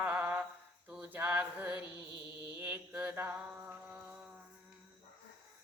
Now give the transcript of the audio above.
तुझ्या घरी एकदा.